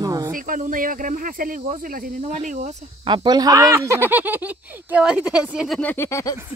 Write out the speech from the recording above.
Sí, cuando uno lleva crema hace ligoso y la Cindy no va ligosa. Ah, pues el jabón. Qué bonito se siente una.